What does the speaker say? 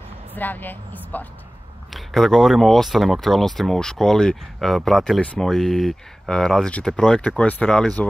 Zdravlje i sport. Kada govorimo o ostalim aktuelnostima u školi, pratili smo i različite projekte koje ste realizovali.